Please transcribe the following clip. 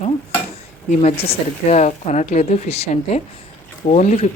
ఈ మధ్య సరిగ్గా కొనట్లేదు ఫిష్ అంటే. ఓన్లీ.